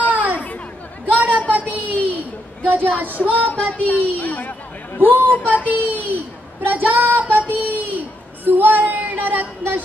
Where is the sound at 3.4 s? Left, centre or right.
Left.